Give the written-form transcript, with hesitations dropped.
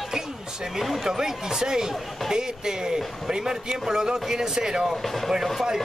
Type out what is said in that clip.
15 minutos 26 de este primer tiempo, los dos tienen 0. Bueno, falta.